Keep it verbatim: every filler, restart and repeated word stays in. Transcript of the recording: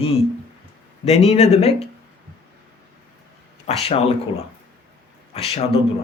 Deni ne demek? Aşağılık olan. Aşağıda duran.